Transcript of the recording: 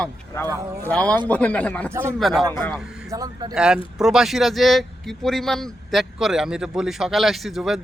রাওয়াং বলে, নাহলে মানুষ চিনবে না। এন্ড প্রবাসীরা যে কি পরিমাণ ত্যাগ করে, আমি এটা বলি। সকালে আসছি জুবাইদ।